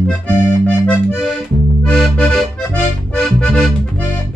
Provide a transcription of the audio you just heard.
(no speech)